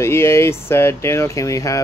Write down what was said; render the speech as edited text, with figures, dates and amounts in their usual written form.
The EA said, Daniel, can we have